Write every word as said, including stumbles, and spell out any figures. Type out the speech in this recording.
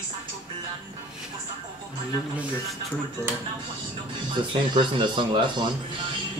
Look like a stripper. It's the same person that sung last one.